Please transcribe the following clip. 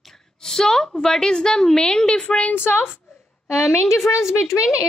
So what is the main difference between